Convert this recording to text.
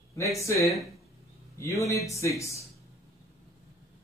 Next unit 6.